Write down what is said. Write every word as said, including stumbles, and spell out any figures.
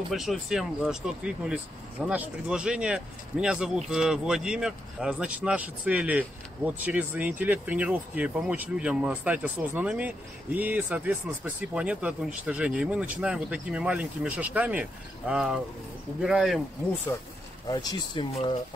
Большое всем, что откликнулись на наше предложение. Меня зовут Владимир. Значит, наши цели вот через интеллект тренировки помочь людям стать осознанными и, соответственно, спасти планету от уничтожения. И мы начинаем вот такими маленькими шажками, убираем мусор, чистим.